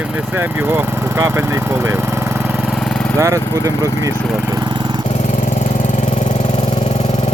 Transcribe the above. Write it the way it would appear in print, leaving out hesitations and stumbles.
Внесемо його у капельний полив. Зараз будемо розмішувати.